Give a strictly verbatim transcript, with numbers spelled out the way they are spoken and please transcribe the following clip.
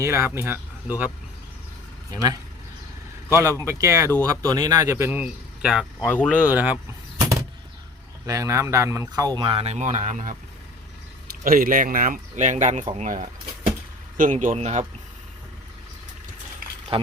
นี้แหละครับนี่ฮะดูครับ เห็นไหม ก็เราไปแก้ดูครับตัวนี้น่าจะเป็นจาก oil cooler นะครับ แรงน้ำดันมันเข้ามาในหม้อน้ำนะครับ เอ้ยแรงน้ำแรงดันของเอ่อ เครื่องยนต์นะครับ ทำ